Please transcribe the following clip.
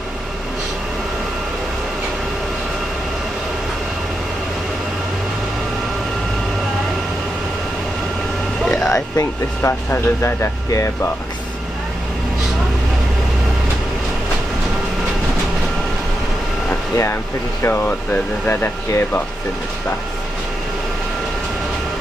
Yeah, I think this bus has a ZF gearbox. Yeah, I'm pretty sure there's a ZF gearbox in this bus.